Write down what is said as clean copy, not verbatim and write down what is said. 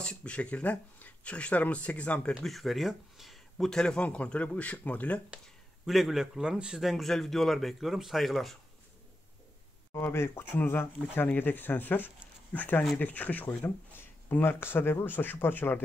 Basit bir şekilde çıkışlarımız 8 amper güç veriyor. Bu telefon kontrolü, bu ışık modülü. Güle güle kullanın. Sizden güzel videolar bekliyorum. Saygılar. Mustafa Bey, kutunuza bir tane yedek sensör, 3 tane yedek çıkış koydum. Bunlar kısa devre olursa şu parçalarda.